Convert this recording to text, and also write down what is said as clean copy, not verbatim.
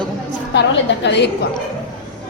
పర్వాలేదు అక్క, అదే ఎక్కువ.